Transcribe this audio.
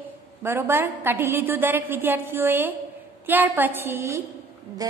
બરોબર કાઢી લીધું દરેક વિદ્યાર્થીઓએ. ત્યાર પછી.